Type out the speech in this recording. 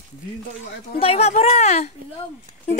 Entuk iwak apa ora? Belum.